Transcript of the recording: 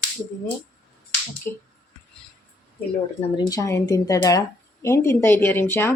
ಇದ್ದೀನಿ. ಓಕೆ, ಇಲ್ಲಿ ನೋಡ್ರಿ, ನಮ್ಮ ರಿಮ್ಶಾ ಏನು ತಿಂತಾ ಇದ್ದಾಳ. ಏನು ತಿಂತಾ ಇದೀಯ ರಿಮ್ಶಾ?